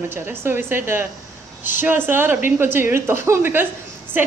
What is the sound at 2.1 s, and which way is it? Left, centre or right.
A woman's voice, right.